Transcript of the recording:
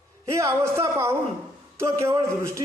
ही अवस्था पाहून तो केवळ दृष्टी.